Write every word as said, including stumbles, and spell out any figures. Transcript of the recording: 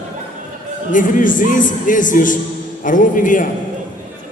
Негриш Денис, Несвиж, Орлов Илья.